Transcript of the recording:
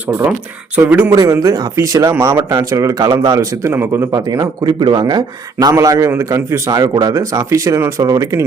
சொல்கிறோம். ஸோ விடுமுறை வந்து அஃபீஷியலாக மாவட்ட ஆட்சியர்கள் கலந்து ஆலோசித்து நமக்கு வந்து பார்த்தீங்கன்னா குறிப்பிடுவாங்க. நாமளாகவே வந்து கன்ஃபியூஸ் ஆகக்கூடாது. ஸோ அஃபீஷியலாக சொல்கிற வரைக்கும்.